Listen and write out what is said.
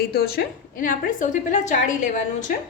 લીધો છે. એને આપણે સૌથી પહેલાં ચાળી લેવાનું છે.